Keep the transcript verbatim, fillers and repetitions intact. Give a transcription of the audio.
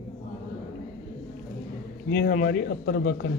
ये हमारी अपर बकल।